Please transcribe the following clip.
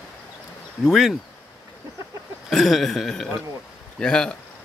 You win. One more. Yeah.